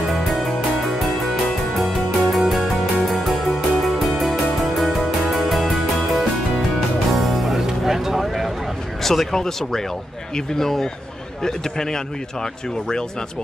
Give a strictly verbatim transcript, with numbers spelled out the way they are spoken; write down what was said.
So they call this a rail, even though, depending on who you talk to, a rail's not supposed